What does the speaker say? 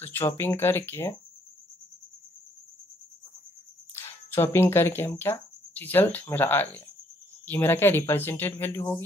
तो चॉपिंग करके हम क्या रिजल्ट मेरा आ गया। ये मेरा क्या रिप्रेजेंटेड वैल्यू होगी।